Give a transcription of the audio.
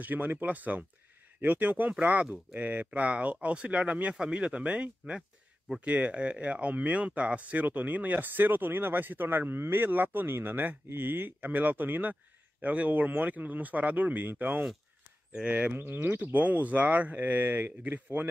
De manipulação. Eu tenho comprado para auxiliar na minha família também, né? Porque aumenta a serotonina e a serotonina vai se tornar melatonina, né? E a melatonina é o hormônio que nos fará dormir. Então é muito bom usar Griffonia.